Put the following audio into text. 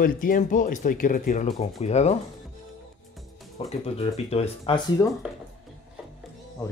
El tiempo, esto hay que retirarlo con cuidado, porque pues repito, es ácido.